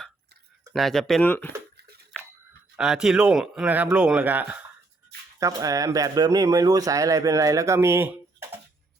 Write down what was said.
น่าจะเป็น ที่โล่งนะครับ โล่งแล้วก็ ครับแบบเดิมนี่ไม่รู้สายอะไรเป็นอะไร แล้วก็มี